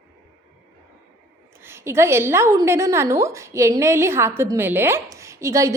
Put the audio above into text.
ಈಗ ಎಲ್ಲ ಉಂಡೆನೂ ನಾನು ಎಣ್ಣೆಯಲ್ಲಿ ಹಾಕಿದ್ಮೇಲೆ ಈಗ ಇದು.